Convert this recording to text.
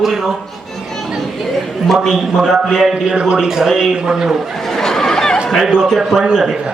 No mummy, मग आपली I did body काय मम्मी हो? काही डोक्यात पाणी झाले का?